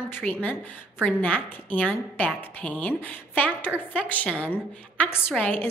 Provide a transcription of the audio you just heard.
Treatment for neck and back pain. Fact or fiction, X-ray is